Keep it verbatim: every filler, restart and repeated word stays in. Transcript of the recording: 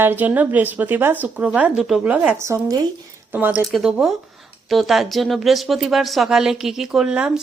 তার জন্য বৃহস্পতিবার শুক্রবার দুটো ব্লগ একসঙ্গেই তোমাদেরকে দেবো। তো তার জন্য বৃহস্পতিবার সকালে কি কি করলাম।